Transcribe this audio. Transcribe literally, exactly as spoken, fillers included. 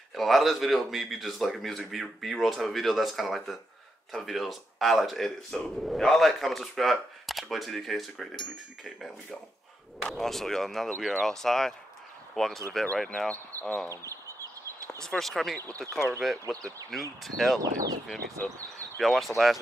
And a lot of this video may be just like a music B-roll type of video. That's kind of like the type of videos I like to edit. So y'all like, comment, subscribe. It's your boy T D K. It's a great day to be T D K, man. We gone. Also, y'all, now that we are outside, we're walking to the vet right now. Um, this is the first car meet with the Corvette with the new tail lights. You feel me? So if y'all watched the last